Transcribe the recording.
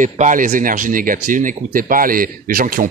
Pas les énergies négatives, n'écoutez pas les gens qui ont